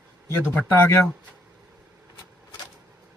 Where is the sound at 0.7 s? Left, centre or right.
Left.